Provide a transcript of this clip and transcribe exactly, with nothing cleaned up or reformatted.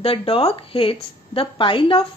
The dog hits the pile of